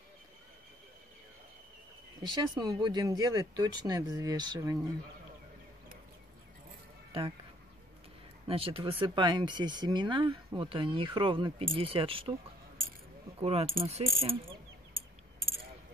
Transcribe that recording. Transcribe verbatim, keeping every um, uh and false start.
И сейчас мы будем делать точное взвешивание. Так, значит, высыпаем все семена. Вот они, их ровно пятьдесят штук. Аккуратно сыпем.